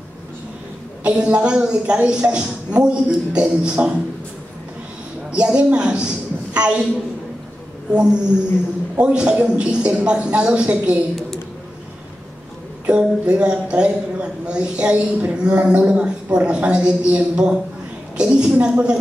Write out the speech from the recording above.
Hay un lavado de cabezas muy intenso. Y además hay un... Hoy salió un chiste en Página 12 que yo lo iba a traer, pero bueno, lo dejé ahí, pero no lo bajé por razones de tiempo, que dice una cosa.